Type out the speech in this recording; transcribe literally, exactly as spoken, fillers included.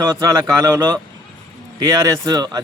సంవత్సరాల కాలంలో టీఆర్ఎస్.